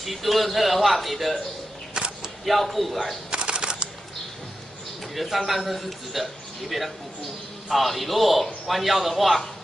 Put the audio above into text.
骑独轮车的话，你的腰部来，你的上半身是直的，你别让鼓鼓。好，你如果弯腰的话。